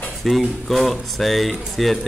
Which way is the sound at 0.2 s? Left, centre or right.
Centre.